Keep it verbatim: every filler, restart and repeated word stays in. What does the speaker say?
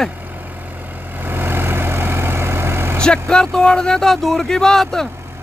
चक्कर तोड़ दे तो दूर की बात।